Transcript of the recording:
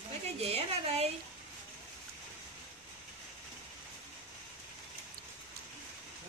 Lấy cái dĩa đó đi.